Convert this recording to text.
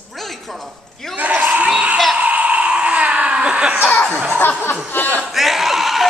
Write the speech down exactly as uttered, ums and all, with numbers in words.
Really, Colonel? You will scream that.